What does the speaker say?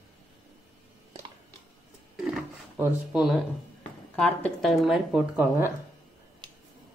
ஒரு ஸ்பூனு காரத்துக்கு தகுந்த மாதிரி போட்டுக்கோங்க.